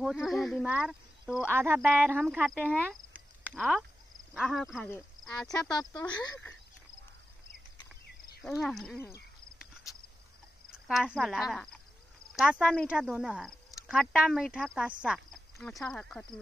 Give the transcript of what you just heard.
हो चुके हैं बीमार, तो आधा बैर हम खाते हैं और आधा खा गए। अच्छा तब तो कैसा लगा? कासा मीठा दोनों है, खट्टा मीठा कासा। अच्छा है, खट्टा।